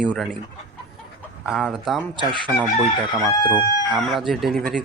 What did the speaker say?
Running. আর দাম 490 টাকা মাত্র। আমরা যে ডেলিভারি।